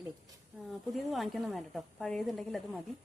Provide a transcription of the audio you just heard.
പുതിയത് വാങ്ങിക്കൊന്നും വേണ്ട കേട്ടോ, പഴയതുണ്ടെങ്കിൽ അത് മതി.